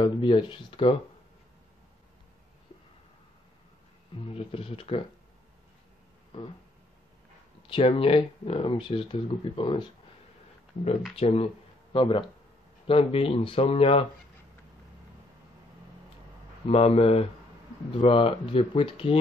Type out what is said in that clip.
Odbijać wszystko. Może troszeczkę ciemniej. No, myślę, że to jest głupi pomysł. Robić ciemniej. Dobra. Plan B, Insomnia. Mamy dwie płytki.